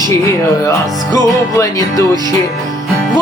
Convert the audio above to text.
Розгублені душі.